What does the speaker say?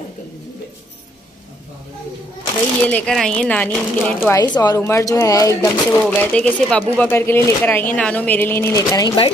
भाई ये लेकर आई है नानी इनके लिए ट्वाइस, और उमर जो है एकदम से वो हो गए थे कि सिर्फ अबू बकर के लिए लेकर आई है, नानो मेरे लिए नहीं लेकर आई। बट।